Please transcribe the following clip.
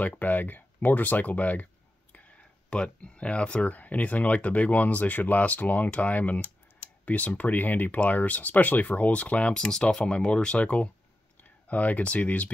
Bag, motorcycle bag. But yeah, if they're anything like the big ones, they should last a long time and be some pretty handy pliers, especially for hose clamps and stuff on my motorcycle. I could see these.